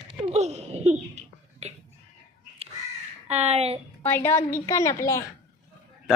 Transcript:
और डॉगी कन अपले।